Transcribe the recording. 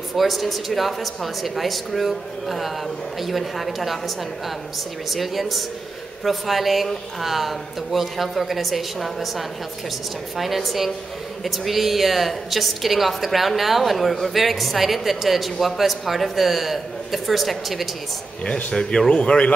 Forest Institute Office, Policy Advice Group, a UN Habitat Office on City Resilience, Profiling, the World Health Organization Office on Healthcare System Financing. It's really just getting off the ground now, and we're very excited that GWOPA is part of the first activities. Yes, so you're all very